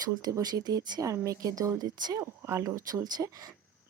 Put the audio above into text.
ছুলতে বসিয়ে দিয়েছি, আর মেয়েকে দোল দিচ্ছে, ও আলু ছুলছে।